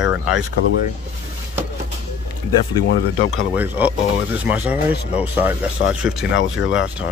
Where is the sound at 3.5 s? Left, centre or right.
Centre.